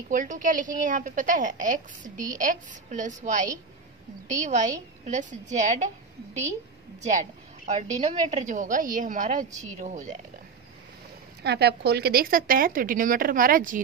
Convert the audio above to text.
Equal to क्या लिखेंगे यहाँ पे पता है, x dx plus y dy plus z dz, और डिनोमिनेटर जो होगा ये हमारा जीरो हो जाएगा। यहाँ पे आप खोल के देख सकते हैं तो डिनोमिनेटर हमारा जीरो।